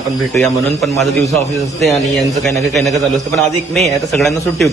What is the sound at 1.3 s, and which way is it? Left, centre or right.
A man's voice, centre.